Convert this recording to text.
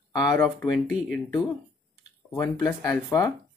R of 20 into 1 plus alpha.